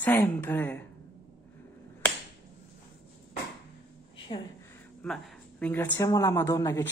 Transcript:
Sempre. Cioè, ma ringraziamo la Madonna che